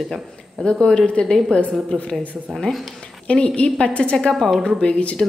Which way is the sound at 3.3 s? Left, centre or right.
Left.